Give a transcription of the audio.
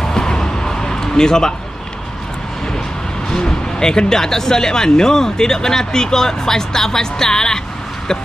Ni sobat. Keda tak selek mano. Tidok keno hati ko five star, five star lah.